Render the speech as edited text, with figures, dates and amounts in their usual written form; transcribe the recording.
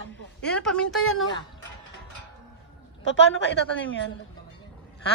Yan, paminta yan, oh. Paano ka itatanim yan? Ha?